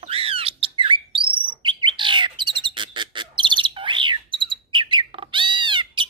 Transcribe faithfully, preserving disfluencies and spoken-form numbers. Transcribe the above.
(no speech)